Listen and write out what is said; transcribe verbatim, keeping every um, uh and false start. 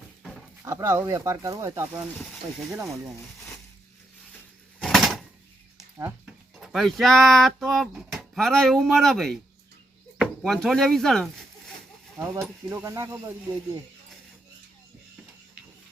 આપણે આવો વેપાર કરવો હોય તો આપણને પૈસા કેટલા મળવું આમાં? હા. પૈસા તો ફરા એવું મળે ભાઈ, પાંચસો લેવી છે ને. હવે બધું કિલો કરી નાખો બધું બે બે.